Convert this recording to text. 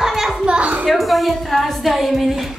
Minhas mãos. Eu corri atrás da Emily.